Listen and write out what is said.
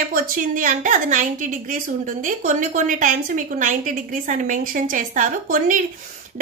వచ్చింది అంటే అది 90 డిగ్రీస్ ఉంటుంది. కొన్ని కొన్ని టైమ్స్ మీకు 90 డిగ్రీస్ అని మెన్షన్ చేస్తారు. కొన్ని.